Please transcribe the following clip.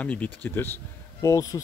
Bir bitkidir. Bol su.